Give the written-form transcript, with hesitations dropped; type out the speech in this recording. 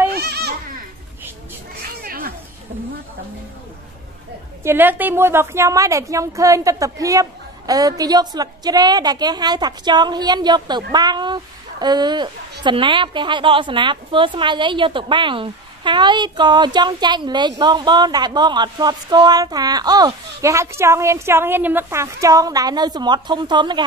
ជាលើកទី1របស់ខ្ញុំហើយដែលខ្ញុំឃើញទស្សនភាពគេយកស្លឹកជ្រេដែលគេហៅថាខ្យងហៀនយកទៅបាំងសំណាបគេហៅដកសំណាបធ្វើស្មៅអីយកទៅបាំងហើយក៏ចង់ចែកម្លែកបងបងដែលបងអត់ធ្លាប់ស្គាល់ថាអូគេហៅខ្យងហៀនខ្យងហៀនខ្ញុំនឹកថាខ្យងដែលនៅសមុទ្រធំធំហ្នឹងគេ។